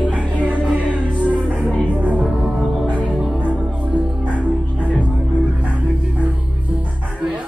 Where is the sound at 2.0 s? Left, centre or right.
Right.